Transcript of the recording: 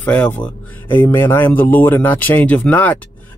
Forever. Amen. I am the Lord and I changeth not.